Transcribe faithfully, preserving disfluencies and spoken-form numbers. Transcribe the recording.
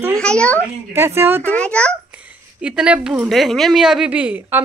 Hello, कैसे हो तुम? इतने भूंडे हैं मियाँ बीबी। अब।